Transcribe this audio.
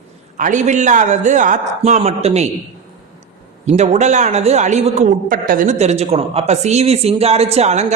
அழிவில்லாதது ஆத்மா மட்டுமே. இந்த உடலானது அழிவுக்கு உட்பட்டதுன்னு தெரிஞ்சுக்கணும். அப்ப சீவி சிங்காரிச்சு.